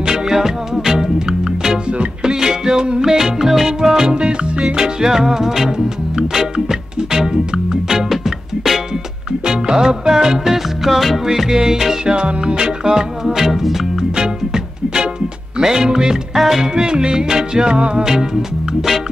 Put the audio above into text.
Yeah. So please don't make no wrong decision about this congregation, 'cause men without religion.